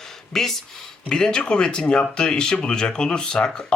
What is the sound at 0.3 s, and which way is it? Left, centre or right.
Speech, centre.